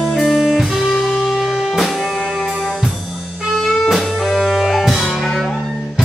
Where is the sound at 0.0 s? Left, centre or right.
Centre.